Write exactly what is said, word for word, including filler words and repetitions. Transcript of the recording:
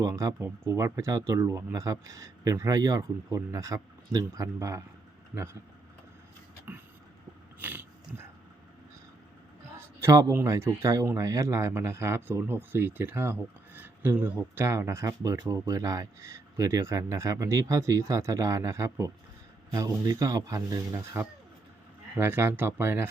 วงครับผมกูวัดพระเจ้าตนหลวงนะครับ เป็นพระยอดขุนพลนะครับ หนึ่งพัน บาทนะครับ ชอบองค์ไหนถูกใจองค์ไหน add ไลน์มานะครับ ศูนย์ หก สี่ เจ็ด ห้า หก หนึ่ง หนึ่ง หก เก้า นะครับ เบอร์โทรเบอร์ไลน์เบอร์เดียวกันนะครับ อันนี้พระศรีศาสดานะครับผม องค์นี้ก็เอาพันหนึ่งนะครับ รายการต่อไปนะ